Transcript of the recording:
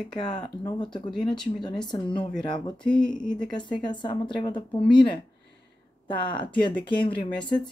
Дека новата година ќе ми донесе нови работи и дека сега само треба да помине тие декември месец.